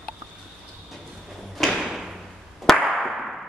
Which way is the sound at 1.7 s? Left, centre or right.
Centre.